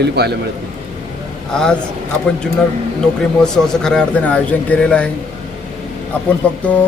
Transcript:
पाहायला मिळत नाही. आज आपण जुन्नर नोकरी महोत्सवाचं खऱ्या अर्थाने आयोजन केलेलं आहे. आपण फक्त.